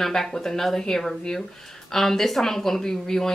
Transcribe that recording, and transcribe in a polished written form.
I'm back with another hair review. This time I'm going to be reviewing